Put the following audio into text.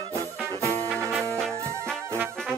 (no speech)